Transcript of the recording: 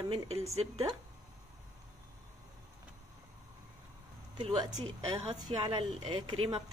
من الزبدة. دلوقتي هطفي على الكريمة.